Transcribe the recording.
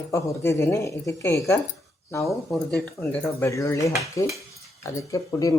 ಸ್ವಲ್ಪ ಹುರಿದಿದ್ದೀನಿ. ಇದಕ್ಕೆ ಈಗ ನಾವು ಹುರಿದಿಟ್ಕೊಂಡಿರೋ ಬೆಳ್ಳುಳ್ಳಿ ಹಾಕಿ ಅದಕ್ಕೆ ಪುಡಿ.